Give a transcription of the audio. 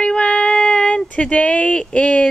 Everyone! Today is